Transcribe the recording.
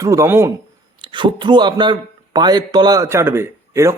দমন, শত্রু আপনার পায়ের তলা চাটবে, এরকম।